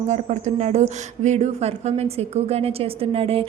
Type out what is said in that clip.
కంగారు పడుతున్నాడు? వీడు పర్ఫార్మెన్స్ ఎక్కువగానే చేస్తున్నాడే.